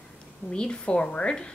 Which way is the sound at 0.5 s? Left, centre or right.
Left.